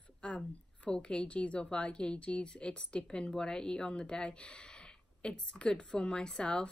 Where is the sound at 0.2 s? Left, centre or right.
Left.